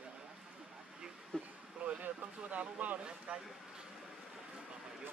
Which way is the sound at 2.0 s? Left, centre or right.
Right.